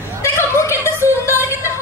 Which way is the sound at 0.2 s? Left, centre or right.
Left.